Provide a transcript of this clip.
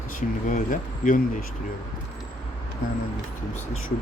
Şimdi böyle yön değiştiriyor. Nereden göstereyim size? Şurada.